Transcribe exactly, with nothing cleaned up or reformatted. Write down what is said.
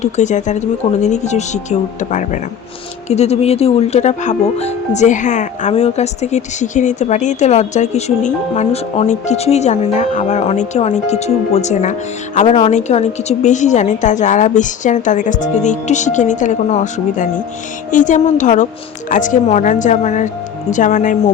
ঢুকে যায়, তাহলে তুমি কোনো দিনই কিছু শিখে উঠতে পারবে না। কিন্তু তুমি যদি উল্টোটা ভাবো যে হ্যাঁ, আমি ওর কাছ থেকে এটা শিখে নিতে পারি, এতে লজ্জার কিছু নেই। মানুষ অনেক কিছুই জানে না, আবার অনেকে অনেক কিছুই বোঝে না, আবার অনেকে অনেক কিছু বেশি জানে। তা যারা বেশি জানে তাদের কাছ থেকে যদি একটু শিখে নিই তাহলে কোনো অসুবিধা নেই। এই যেমন ধরো আজকে মডার্ন জামানার জামানায়।